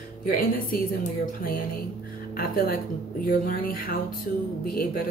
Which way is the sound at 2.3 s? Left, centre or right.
Left.